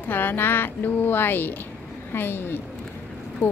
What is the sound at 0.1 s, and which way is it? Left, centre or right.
Speech, left.